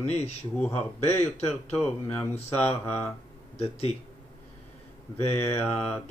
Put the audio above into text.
שהוא הרבה יותר טוב מהמוסר הדתי.